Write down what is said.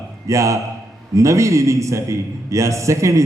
या नवीन इनिंगसाठी, या सेकंड.